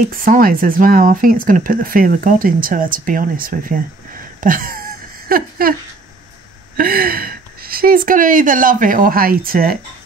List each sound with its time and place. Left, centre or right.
0.1 s speech: right
5.3 s a sound: right
6.8 s speech: right